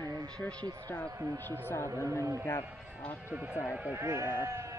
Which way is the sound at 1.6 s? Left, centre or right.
Left.